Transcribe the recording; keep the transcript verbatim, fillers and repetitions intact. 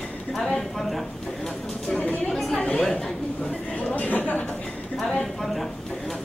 A ver. Si se tiene que salir. A ver.